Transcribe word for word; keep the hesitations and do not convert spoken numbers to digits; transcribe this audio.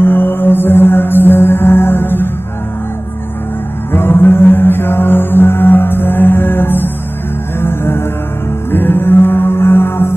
That.